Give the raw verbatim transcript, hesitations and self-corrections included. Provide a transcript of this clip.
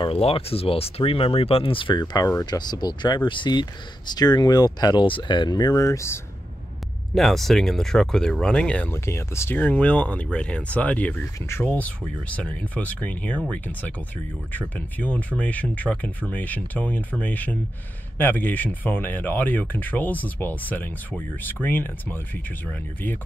Locks, as well as three memory buttons for your power adjustable driver's seat, steering wheel, pedals, and mirrors. Now, sitting in the truck with it running and looking at the steering wheel, on the right hand side you have your controls for your center info screen here, where you can cycle through your trip and fuel information, truck information, towing information, navigation, phone, and audio controls, as well as settings for your screen and some other features around your vehicle.